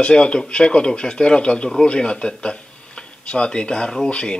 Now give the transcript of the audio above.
Sekoituksesta eroteltu rusinat, että saatiin tähän rusina.